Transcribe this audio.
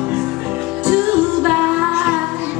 Too bad.